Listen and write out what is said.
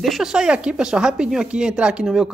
Deixa eu sair aqui, pessoal, rapidinho aqui, entrar aqui no meu